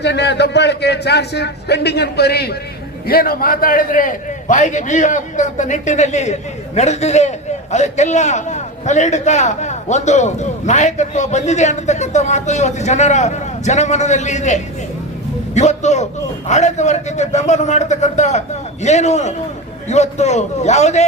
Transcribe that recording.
ದಬ್ಬಾಳಿಕೆ, charge sheet, pending enquiry, ಏನು ಮಾತಾಡಿದ್ರೆ ಬಾಯಿಗೆ ಬೀಗ ಆಗ್ತಕ್ಕಂಥ ನಿಟ್ಟಿನಲ್ಲಿ ನಡೆದಿದೆ. ಅದಕ್ಕೆಲ್ಲ ತಲೆ ಹಿಡಿತ ಒಂದು ನಾಯಕತ್ವ ಬಂದಿದೆ ಅನ್ನತಕ್ಕಂಥ ಮಾತು ಇವತ್ತು ಜನರ ಜನಮನದಲ್ಲಿ ಇದೆ. ಇವತ್ತು ಆಡಳಿತ ವರ್ಗಕ್ಕೆ ಬೆಂಬಲ ಮಾಡತಕ್ಕಂಥ ಏನು ಇವತ್ತು ಯಾವುದೇ.